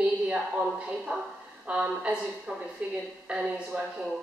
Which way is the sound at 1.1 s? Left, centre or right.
Right.